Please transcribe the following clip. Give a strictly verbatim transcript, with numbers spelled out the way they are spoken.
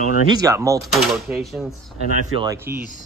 Owner, he's got multiple locations, and I feel like he's